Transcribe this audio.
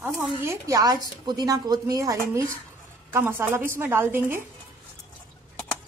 अब हम ये प्याज, पुदीना, कोतमीर, हरी मिर्च का मसाला भी इसमें डाल देंगे।